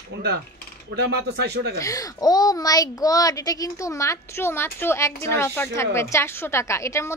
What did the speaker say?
কোনটা? ওটা মাত্র 400 টাকা। ও মাই গড, এটা কিন্তু মাত্র মাত্র একদিনের অফার থাকবে 400 টাকা। এটার মধ্যে।